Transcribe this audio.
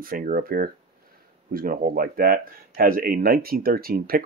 Finger up here, who's going to hold like that. Has a 1913 pick.